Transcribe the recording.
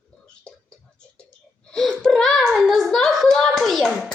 Множити на 2, 4. Правильно, знов хлопаємо.